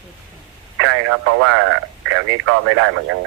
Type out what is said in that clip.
ใช่ครับ เพราะว่าแถวนี้ก็ไม่ได้เหมือนกัน